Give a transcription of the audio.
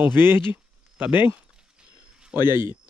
Verde, tá bem? Olha aí.